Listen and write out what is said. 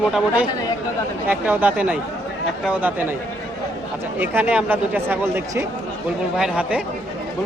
মোটামুটি একটাও দাঁতে নাই, একটাও দাঁতে নাই। আচ্ছা, এখানে আমরা দুটা ছাগল দেখছি বুলবুল ভাইয়ের হাতে।